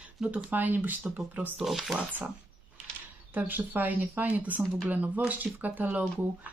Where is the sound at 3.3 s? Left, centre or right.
Right.